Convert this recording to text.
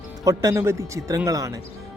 ഒട്ടനവധി ചിത്രങ്ങളാണ്.